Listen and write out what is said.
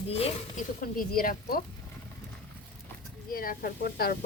দিয়ে কিছুক্ষণ ভিজিয়ে রাখবো। ভিজিয়ে রাখার পর তারপর।